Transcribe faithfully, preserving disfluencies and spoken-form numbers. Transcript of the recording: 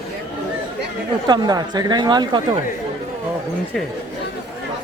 উত্তম দা, চেকনাই মাল কত? ও গুনছে।